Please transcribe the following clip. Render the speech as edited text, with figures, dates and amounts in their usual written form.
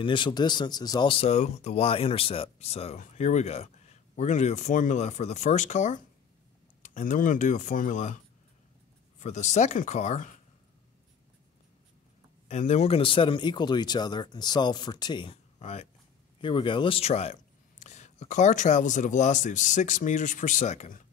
Initial distance is also the y-intercept. So here we go. We're going to do a formula for the first car, and then we're going to do a formula for the second car, and then we're going to set them equal to each other and solve for t. All right, here we go. Let's try it. A car travels at a velocity of 6 meters per second.